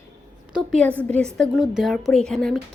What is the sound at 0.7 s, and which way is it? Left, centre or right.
A woman's voice, centre.